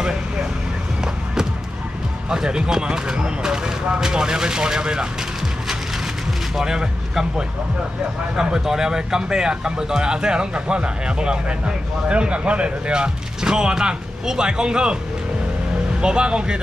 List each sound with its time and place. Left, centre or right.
0.0 s vehicle: centre
1.0 s music: centre
2.2 s speech: centre
6.5 s speech: centre
16.0 s speech: centre